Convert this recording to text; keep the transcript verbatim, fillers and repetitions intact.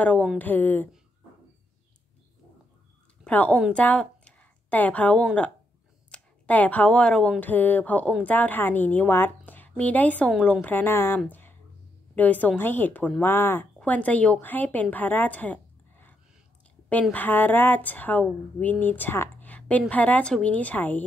รวงศ์เธอ พระองค์เจ้า แต่พระวงศ์ แต่พระวรวงศ์เธอ พระองค์เจ้าธานีนิวัติ มิได้ทรงลงพระนาม โดยทรงให้เหตุผลว่า ควรจะยกให้เป็นพระราช เป็นพระราชวินิจฉัยเป็นพระราชวินิจฉัย